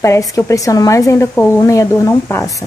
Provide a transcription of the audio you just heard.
Parece que eu pressiono mais ainda a coluna e a dor não passa.